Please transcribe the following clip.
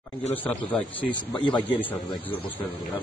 Ευάγγελος Στρατουδάκης ή Βαγγέλης Στρατουδάκης, δεν ξέρω πώς θέλετε να το γράψετε.